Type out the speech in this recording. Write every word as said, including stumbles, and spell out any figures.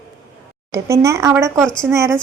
പിന്നെ അവിടെ കുറച്ച് നേരം.